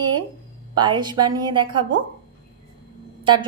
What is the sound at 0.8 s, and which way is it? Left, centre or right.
A woman's voice, centre.